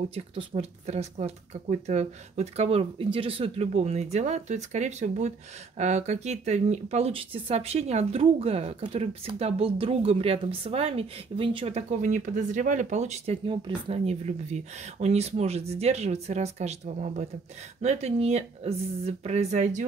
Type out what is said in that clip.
У тех, кто смотрит этот расклад, какой-то, вот кого интересуют любовные дела, то это, скорее всего, будет какие-то, получите сообщения от друга, который всегда был другом рядом с вами, и вы ничего такого не подозревали, получите от него признание в любви. Он не сможет сдерживаться и расскажет вам об этом. Но это не произойдет.